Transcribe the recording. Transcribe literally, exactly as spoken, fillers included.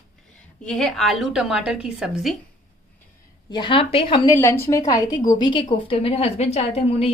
ये है आलू टमाटर की सब्जी। यहाँ पे हमने लंच में खाई थी गोभी के कोफ्ते। मेरे हस्बैंड चाहते हैं हम उन्हें।